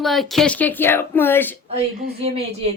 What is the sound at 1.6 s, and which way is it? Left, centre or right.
Speech, right.